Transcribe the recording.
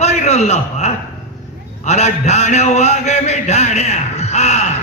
रल्ला. अरे ढाण्या वाघ आहे मी, ढाण्या. हा.